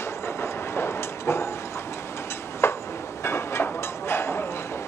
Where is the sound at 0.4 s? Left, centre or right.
Left.